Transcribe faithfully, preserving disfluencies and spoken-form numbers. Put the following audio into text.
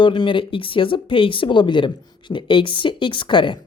Gördüğüm yere x yazıp px'i bulabilirim. Şimdi eksi x kare.